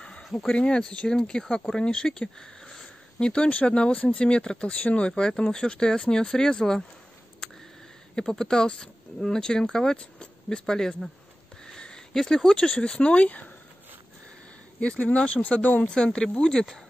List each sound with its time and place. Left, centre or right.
0.3 s speech: centre
0.6 s speech: centre
8.2 s speech: centre
11.6 s a sound: centre
12.2 s speech: centre; by 13.5 s left
14.8 s speech: left
15.9 s speech: centre